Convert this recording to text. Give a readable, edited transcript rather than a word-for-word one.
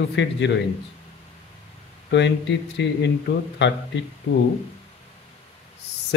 2 feet 0 inch, 23 into 32।